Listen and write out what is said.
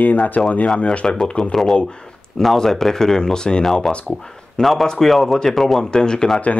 Je na tele, nemám ju až tak pod kontrolou. Naozaj preferujem nosenie na opasku. Na opasku je ale v lete problém ten, že keď natiahnem